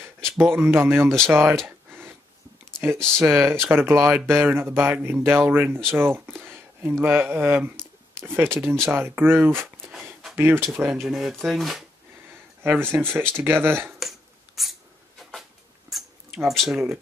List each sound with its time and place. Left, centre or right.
0.4 s speech: right
1.0 s speech: centre
1.3 s speech: right
1.9 s a sound: right
3.2 s speech: right
10.9 s speech: centre
12.6 s speech: right
13.9 s a sound: centre
15.9 s a sound: centre